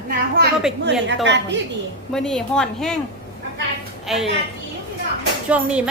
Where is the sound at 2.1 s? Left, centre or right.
Centre.